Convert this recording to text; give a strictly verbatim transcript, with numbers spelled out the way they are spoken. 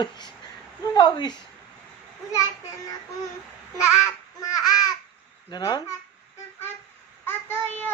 Anong pawis? Wala na akong naat, maat. Ganon? At, at, atoyo.